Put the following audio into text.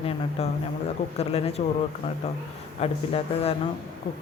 തന്നെയാണ് കേട്ടോ. നമ്മൾ കുക്കറിൽ തന്നെ ചോറ് വെക്കണം കേട്ടോ. അടുപ്പില്ലാത്ത കാരണം.